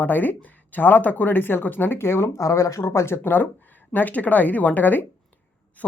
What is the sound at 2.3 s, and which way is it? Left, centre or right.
Speech, left.